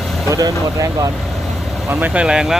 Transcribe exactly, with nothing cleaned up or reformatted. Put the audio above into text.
ตัวเดินหมดแรงก่อน มันไม่ค่อยแรงแล้ว